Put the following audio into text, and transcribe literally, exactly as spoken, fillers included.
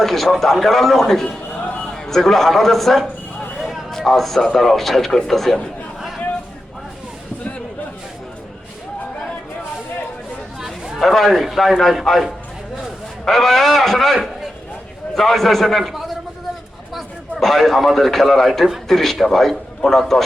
কি সব ধান কাটার লোক নাকি যেগুলো হাঁটা যাচ্ছে? আচ্ছা দাঁড়াও, শেষ করতেছি আমি। এ ভাই নাই নাই আয়, এ ভাই আসে নাই, যা হয়েছে হয়েছে নেন। ভাই আমাদের খেলার আইটেম তিরিশটা ভাই, ওনার দশ।